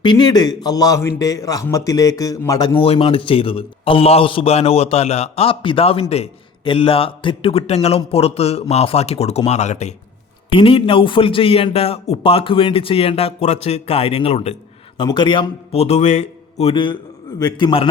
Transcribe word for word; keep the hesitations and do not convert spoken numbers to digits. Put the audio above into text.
പിന്നീട് അള്ളാഹുവിന്റെ റഹ്മത്തിലേക്ക് മടങ്ങുകയുമാണ് ചെയ്തത്. അള്ളാഹു സുബ്ഹാനഹു വതആല ആ പിതാവിന്റെ എല്ലാ തെറ്റുകുറ്റങ്ങളും പുറത്ത് മാഫാക്കി കൊടുക്കുമാറാകട്ടെ. ഇനി നൗഫൽ ചെയ്യേണ്ട, ഉപ്പാക്ക് വേണ്ടി ചെയ്യേണ്ട കുറച്ച് കാര്യങ്ങളുണ്ട്. നമുക്കറിയാം, പൊതുവെ ഒരു വ്യക്തി മരണ